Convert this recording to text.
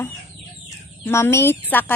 Ma-mate sa.